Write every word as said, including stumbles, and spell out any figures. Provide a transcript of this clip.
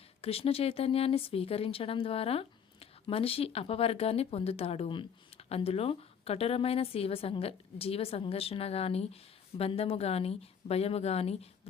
కృష్ణ చైతన్యాన్ని స్వీకరించడం ద్వారా మనిషి అపవర్గాన్ని పొందుతాడు. అందులో కఠోరమైన శివ సంఘ జీవ సంఘర్షణ కానీ, బంధము కానీ, భయము కానీ.